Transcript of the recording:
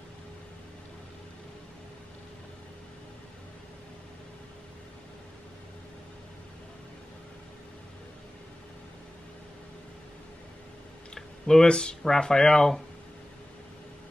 Lewis, Raphael.